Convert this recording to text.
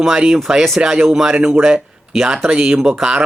കുമാരിയും ഫയസ് രാജകുമാരനും കൂടെ യാത്ര ചെയ്യുമ്പോൾ കാർ.